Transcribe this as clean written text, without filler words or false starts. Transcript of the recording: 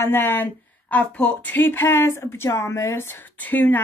And then I've put 2 pairs of pyjamas, 2